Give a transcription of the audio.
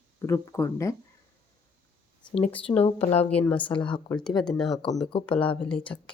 ರುಬ್ಕೊಂಡೆ. So next ನಾವು ಪಲಾವ್ಗೆ ಏನು ಮಸಾಲ ಹಾಕ್ಕೊಳ್ತೀವಿ ಅದನ್ನು ಹಾಕ್ಕೊಬೇಕು. ಪಲಾವ್ ಎಲೆ, ಚಕ್ಕೆ.